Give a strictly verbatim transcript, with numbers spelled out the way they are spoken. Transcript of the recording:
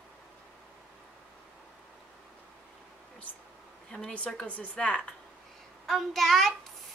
There's, how many circles is that? Um, that's.